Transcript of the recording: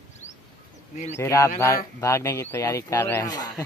फिर आप भागने की तैयारी कर रहे हैं।